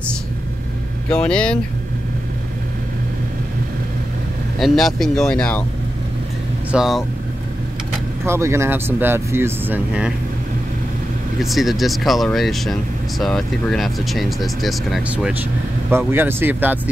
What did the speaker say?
Going in and nothing going out. So probably gonna have some bad fuses in here. You can see the discoloration, so I think we're gonna have to change this disconnect switch. But we gotta see if that's the